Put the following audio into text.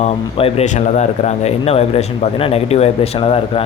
வைப்ரேஷனில் தான் இருக்கிறாங்க. என்ன வைப்ரேஷன் பார்த்தீங்கன்னா நெகட்டிவ் வைப்ரேஷனில் தான் இருக்கிறாங்க.